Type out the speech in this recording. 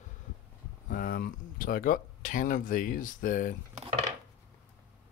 So I got 10 of these. They're